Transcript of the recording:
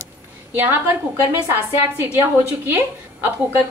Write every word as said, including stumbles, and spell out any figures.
यहाँ पर कुकर में सात से आठ सीटियां हो चुकी है। अब कुकर।